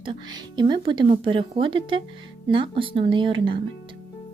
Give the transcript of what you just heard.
І ми будемо переходити на основний орнамент.